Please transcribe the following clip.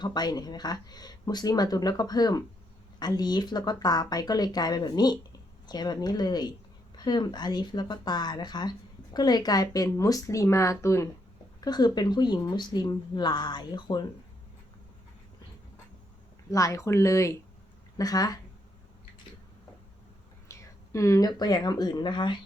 เข้าไปเนี่ยเห็นไหมคะ مسلمة แล้วก็เพิ่ม อาลีฟแล้วก็ตาไปก็เลยกลายเป็นแบบนี้ เขียนแบบนี้เลย เพิ่มอาลีฟแล้วก็ตานะคะ ก็เลยกลายเป็น مسلمات ก็คือเป็นผู้หญิงมุสลิมหลายคน หลายคนเลย นะคะ ยกตัวอย่างคำอื่นนะคะ